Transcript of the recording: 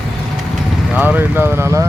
யாரும் இல்லாதனால.